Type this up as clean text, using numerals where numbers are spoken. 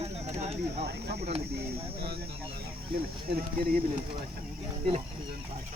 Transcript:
हाँ, सब उठा ले। ले ले, ये ले, ये ले, ये भी ले ले, ये ले।